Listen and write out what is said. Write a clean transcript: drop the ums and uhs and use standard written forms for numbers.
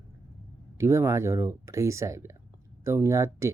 ဒီဘက်မှာကျွန်တော်တို့ blade size ဗျ3 1။